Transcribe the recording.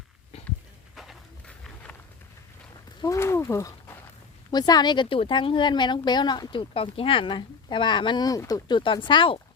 โอ้โห มื้อเช้านี่ก็จูดทั้งเฮือนแม่น้องเบลเนาะจูดกองขี้ห่านนะแต่ว่ามันจูดตอนเช้า